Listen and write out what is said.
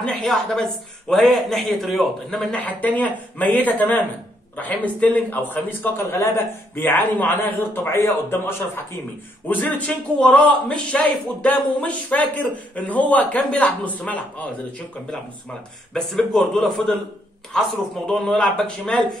ناحية واحدة بس وهي ناحية رياض، إنما الناحية الثانية ميته تماما. رحيم ستيرلينج أو خميس كاكا الغلابة بيعاني معاناة غير طبيعية قدام أشرف حكيمي، وزينتشينكو وراه مش شايف قدامه ومش فاكر ان هو كان بيلعب نص ملعب. زينتشينكو كان بيلعب نص ملعب، بس بيب جوارديولا فضل حصره في موضوع انه يلعب باك شمال.